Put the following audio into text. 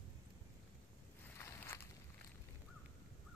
(no speech)